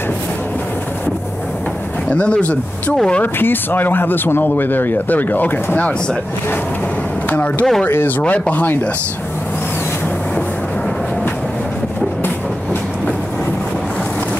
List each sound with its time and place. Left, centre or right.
2.0 s speech: left
3.3 s speech: left
7.2 s a sound: left
8.2 s speech: left